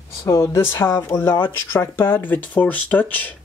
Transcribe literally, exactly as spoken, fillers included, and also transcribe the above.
So this have a large trackpad with force touch.